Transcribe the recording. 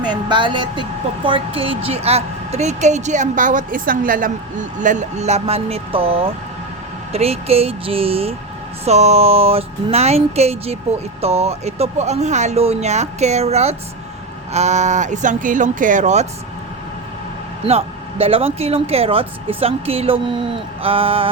Bale, tig po 4 kg, 3 kg ang bawat isang laman nito. 3 kg. So, 9 kg po ito. Ito po ang halo niya. Carrots, 1 kilong carrots. No, 2 kilong carrots, 1 kilong